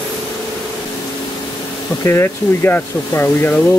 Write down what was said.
Okay, that's what we got so far. We got a little